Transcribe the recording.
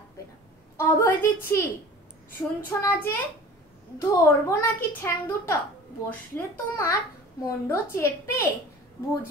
না। অভয় দিচ্ছি, শুনছ না যে? ধরবো নাকি ঠ্যাং দুটো, বসলে তোমার মন্ড চেপে।